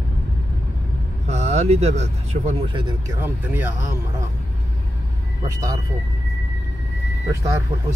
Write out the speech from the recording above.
خالي دابا شوفوا المشاهدين الكرام، الدنيا عامرة باش تعرفوا.